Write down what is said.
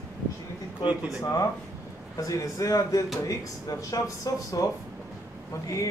שיניתי את כל התוצאה. אז הנה, זה הדלתא X, ועכשיו סוף סוף מגיעים.